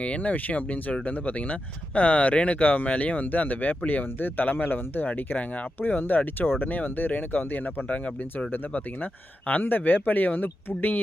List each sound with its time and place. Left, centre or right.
0.0 s speech: left
8.5 s speech: left